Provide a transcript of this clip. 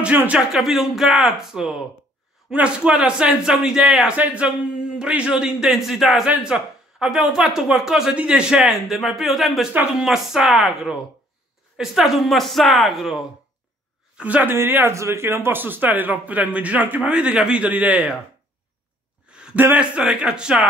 Oggi non ci ha capito un cazzo! Una squadra senza un'idea, senza un briciolo di intensità, senza... Abbiamo fatto qualcosa di decente, ma il primo tempo è stato un massacro! È stato un massacro! Scusatemi, rialzo perché non posso stare troppo tempo in ginocchio, ma avete capito l'idea? Deve essere cacciato!